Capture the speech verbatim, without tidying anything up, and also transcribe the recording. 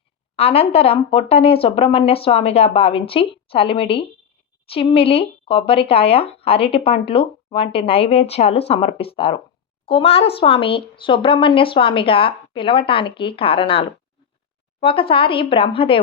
అనంతరం పుట్టనే సుబ్రహ్మణ్య స్వామిగా భావించి చలిమిడి, చిమ్మిలి, కొబ్బరికాయ, అరటి పండ్లు వంటి నైవేద్యాలు సమర్పిస్తారు. కుమారస్వామి సుబ్రహ్మణ్య స్వామిగా పిలవటానికి కారణాలు: ఒకసారి బ్రహ్మదేవుడు.